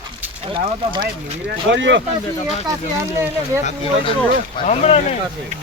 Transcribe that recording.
લાવો તો ભાઈ. 81 હાલે એને વેચવું હોય તો. હમણાં નહીં.